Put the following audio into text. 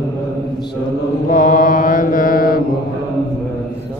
Sallallahu ala Muhammad.